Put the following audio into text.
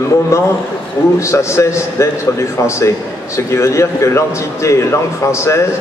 Moment où ça cesse d'être du français. Ce qui veut dire que l'entité langue française.